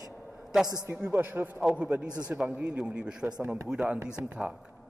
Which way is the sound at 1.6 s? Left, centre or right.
Centre.